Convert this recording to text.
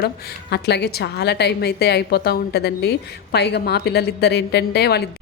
అట్లాగే చాలా టైం అయితే అయిపోతూ ఉంటుందండి. పైగా మా పిల్లలిద్దరు ఏంటంటే వాళ్ళ.